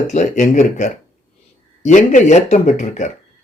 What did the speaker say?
எங்கே இருக்கார், எங்கே ஏற்றம் பெற்றிருக்கார்?